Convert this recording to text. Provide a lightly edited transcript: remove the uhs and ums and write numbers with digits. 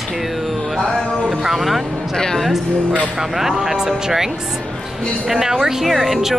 To the Promenade, is that what it is? Royal Promenade, had some drinks, and now we're here enjoying.